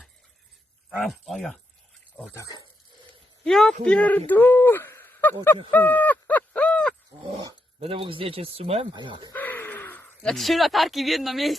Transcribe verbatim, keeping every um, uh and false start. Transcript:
A, a ja. O tak. Ja pierdół. O cię chuj. Będę mógł zdjęcie z Szymem? A jak? Na trzy latarki w jedno miejsce.